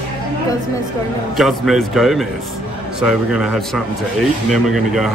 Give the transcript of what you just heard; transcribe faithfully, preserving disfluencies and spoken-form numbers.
Guzmez Gomez. Guzmez Gomez. So we're going to have something to eat and then we're going to go